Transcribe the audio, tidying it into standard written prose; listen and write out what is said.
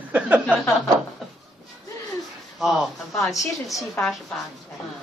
哦，很棒，77、88，你看。